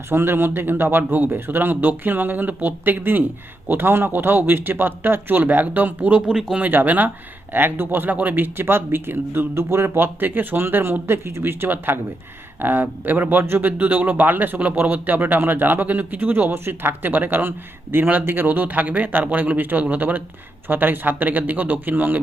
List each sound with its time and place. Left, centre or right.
0.1 s a man's voice: right